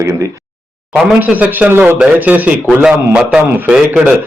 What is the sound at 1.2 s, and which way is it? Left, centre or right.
A man's voice, right.